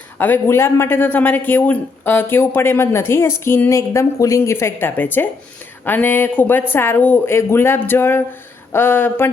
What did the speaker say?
હવે ગુલાબ માટે તો તમારે કેવું પડે એમ જ નથી, એ સ્કીનને એકદમ કુલિંગ ઇફેક્ટ આપે છે અને ખૂબ જ સારું એ ગુલાબ જળ પણ.